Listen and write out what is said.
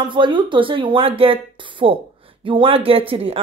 And for you to say you wan get four, you wan get three.